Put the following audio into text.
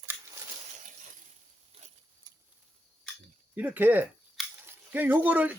이렇게 그냥 요거를.